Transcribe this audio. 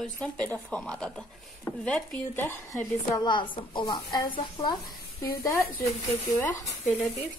O yüzden belə formadadır. Və bir də bizə lazım olan ərzaqlar, bir də zövqə görə belə bir